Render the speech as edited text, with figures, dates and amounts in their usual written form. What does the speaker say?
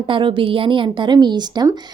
అంటారో బిర్యానీ అంటారో మీ ఇష్టం.